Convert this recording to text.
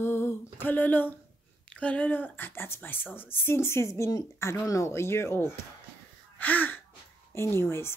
Kololo, Kololo. That's my song since he's been, I don't know, a year old. Ha! Anyways.